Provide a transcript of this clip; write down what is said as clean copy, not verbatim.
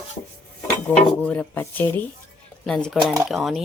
గోంగూర పచ్చడి, నంచుకోవడానికి ఆనియన్.